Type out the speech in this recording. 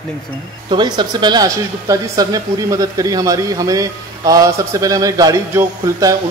तो भाई सबसे पहले आशीष गुप्ता जी सर ने पूरी मदद करी हमारी। हमें सबसे पहले हमें गाड़ी जो खुलता है।